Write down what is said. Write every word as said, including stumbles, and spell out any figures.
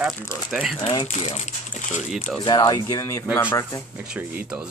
Happy birthday. Thank you. Make sure you eat those. Is that all you're giving me for my Make sure, birthday? Make sure you eat those.